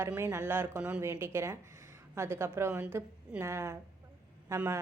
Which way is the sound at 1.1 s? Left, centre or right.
Right.